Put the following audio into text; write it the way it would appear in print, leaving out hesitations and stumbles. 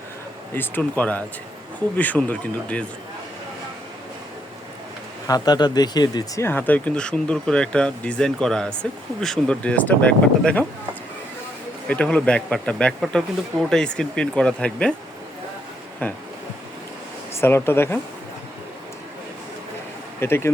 Stone করা আছে। খুবই সুন্দর কিন্তু ড্রেস। হাতাটা দেখিয়ে দিচ্ছি, হাতায় কিন্তু সুন্দর করে একটা ডিজাইন করা আছে। খুবই সুন্দর ড্রেসটা। ব্যাক পার্টটা দেখাও, এটা হলো ব্যাক পার্টটা। ব্যাক পার্টটাও কিন্তু পুরোটা স্ক্রিন প্রিন্ট করা থাকবে। হ্যাঁ, স্যালোয়ারটা দেখা, এটা কিন্তু।